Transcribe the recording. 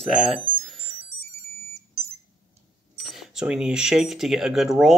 That. So we need to shake to get a good roll.